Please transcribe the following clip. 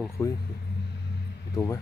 ต้องคุย ถูกไหม